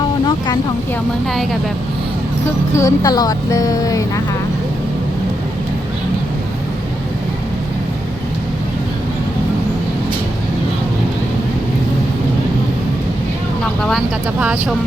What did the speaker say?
เนาะการท่องเที่ยวเมืองไทยก็แบบ คึกคืนตลอดเลยนะคะ น้องตะวันก็จะพาชม